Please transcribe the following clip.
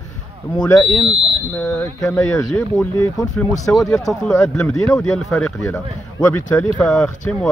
ملائم كما يجب، واللي يكون في المستوى ديال التطلعات ديال المدينة وديال الفريق ديالها. وبالتالي فاختم.